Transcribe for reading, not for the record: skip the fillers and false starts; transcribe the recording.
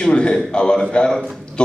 Abarcar.